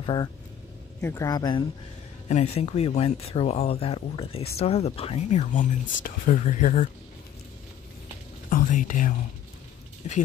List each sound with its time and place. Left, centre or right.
0.0 s speech: centre
8.5 s speech: left